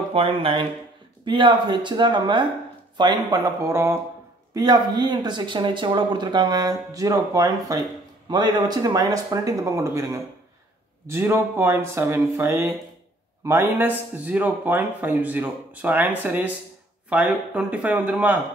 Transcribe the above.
0.9. P of H தான் நம்ம find பண்ண போகிறோம். P of E intersection H எவ்வளோ கொடுத்துருக்காங்க? 0.5. முதல்ல இதை வச்சு இது மைனஸ் பண்ணிட்டு இந்த பக்கம் கொண்டு போயிருங்க. 0.75 minus 0.50. So answer is 525 வந்துருமா?